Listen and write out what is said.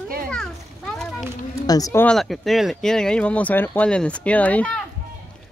Escoja la que ustedes le quieren ahí, vamos a ver cuál les queda ahí.